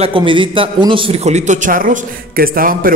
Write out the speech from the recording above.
La comidita, unos frijolitos charros que estaban pero